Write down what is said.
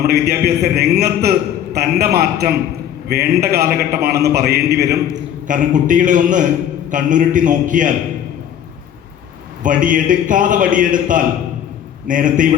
നമ്മുടെ വിദ്യാഭ്യാസ രംഗത്ത് തന്റെ മാറ്റം വേണ്ട കാലഘട്ടമാണെന്ന് പറയേണ്ടി വരും. കാരണം കുട്ടികളെ ഒന്ന് കണ്ണുരുട്ടി നോക്കിയാൽ, വടിയെടുക്കാതെ വടിയെടുത്താൽ, നേരത്തെ ഇവിടെ.